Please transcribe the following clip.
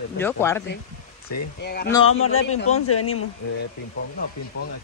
Yo cuarto. Sí. No vamos a morder ping-pong si venimos. Ping-pong, no, ping-pong.